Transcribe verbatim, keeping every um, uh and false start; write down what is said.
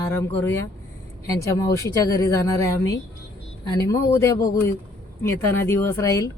आराम करूया. ह्यांच्या मावशीच्या घरी जाणार आहे आम्ही आणि मग उद्या बघू, येताना दिवस राहील.